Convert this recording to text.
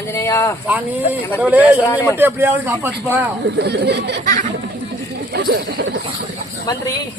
ஆஞ்சநேயா. சாமி கடவுளே, என்னை மட்டும் எப்படியாவது காப்பாத்துப்பா. மந்திரி.